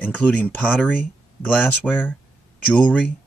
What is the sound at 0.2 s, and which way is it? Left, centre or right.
Speech, left.